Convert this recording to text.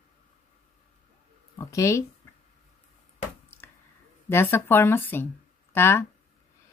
Ok? Dessa forma assim, tá?